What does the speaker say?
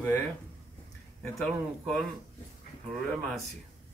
Entraron con problema así.